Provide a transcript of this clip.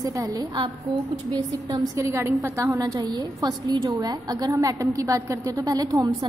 से पहले आपको कुछ बेसिक टर्म्स के रिगार्डिंग पता होना चाहिए। फर्स्टली जो है, अगर हम एटम की बात करते हैं तो पहले थॉमसन।